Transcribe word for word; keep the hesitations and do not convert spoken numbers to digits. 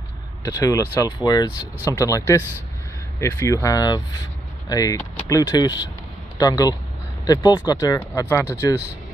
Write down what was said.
The tool itself wears something like this. If you have a Bluetooth dongle, they've both got their advantages.